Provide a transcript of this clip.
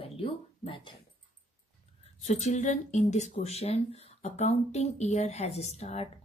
Value method. So children, in this question, accounting year has started.